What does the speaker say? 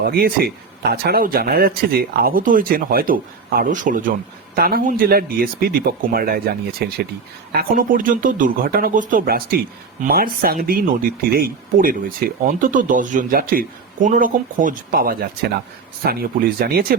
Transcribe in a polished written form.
গিয়েছে। তাছাড়াও জানা যাচ্ছে যে আহত হয়েছেন হয়তো আরও 16 জন। তানাহুন জেলার ডিএসপি দীপক কুমার রায় জানিয়েছেন সেটি। এখনো পর্যন্ত দুর্ঘটনাগ্রস্ত বাসটি মারসাংদি নদীর তীরেই পড়ে রয়েছে। অন্তত 10 জন যাত্রীর কোনো রকম খোঁজ পাওয়া যাচ্ছে না। স্থানীয় পুলিশ জানিয়েছে।